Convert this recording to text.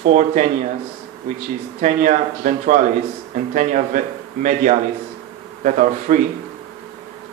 Four tenias, which is tenia ventralis and tenia medialis, that are free.